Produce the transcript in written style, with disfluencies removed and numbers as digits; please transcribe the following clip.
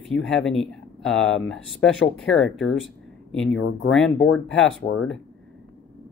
If you have any special characters in your Granboard password,